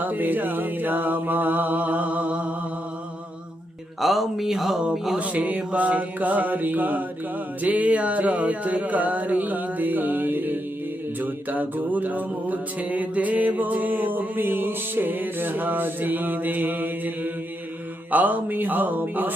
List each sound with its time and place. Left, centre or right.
0.0 s music: right
4.0 s speech: centre
5.1 s music: right